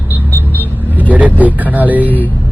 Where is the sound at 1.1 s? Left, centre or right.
Right.